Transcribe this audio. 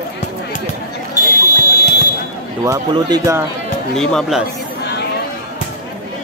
23-15.